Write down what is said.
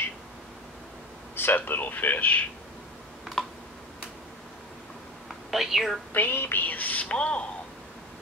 Said Little Fish. But your baby is small.